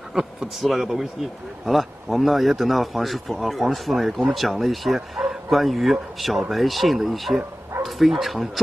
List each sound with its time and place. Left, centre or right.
0.1 s a man's voice: centre